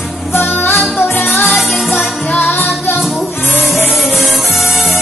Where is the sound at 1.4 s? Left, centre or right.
Centre.